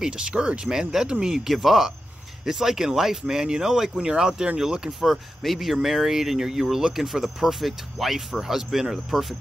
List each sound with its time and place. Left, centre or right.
0.0 s speech: centre
1.5 s speech: centre
5.0 s speech: centre